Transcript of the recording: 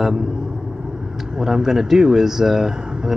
What I'm going to do is I'm going